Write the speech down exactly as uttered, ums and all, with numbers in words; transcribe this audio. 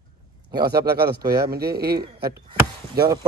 हे असा प्रकार असतो या. म्हणजे ही ॲट जेव्हा.